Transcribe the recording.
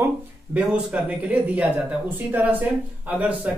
बेहोश करने के लिए दिया जाता है। उसी तरह से अगर